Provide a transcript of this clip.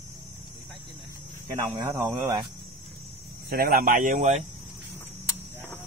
Cái nòng này hết hồn nữa các bạn. Xe này có làm bài gì không quê?